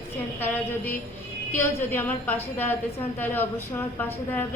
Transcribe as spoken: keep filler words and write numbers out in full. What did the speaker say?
তারা যদি কেউ যদি আমার পাশে দাঁড়াতে চান, তাহলে অবশ্যই আমার পাশে দাঁড়াবেন।